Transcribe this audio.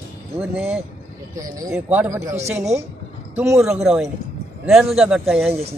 ఎవరిని? ఈ కోటపాటి కిష్టయ్యని, తుమ్మూరు రఘురామయ్యని లీడర్గా పెడతా ఏం చేసింది.